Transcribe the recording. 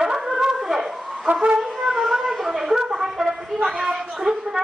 山どうする。ここはイン側守られてもね、クロス入ったら次がね、苦しくな